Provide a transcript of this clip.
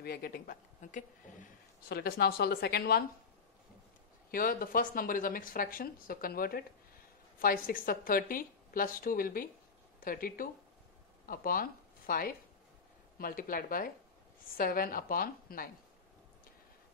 We are getting back. Okay, so let us now solve the second one. Here the first number is a mixed fraction, so convert it. 5 6 are 30 plus 2 will be 32 upon 5 multiplied by 7 upon 9.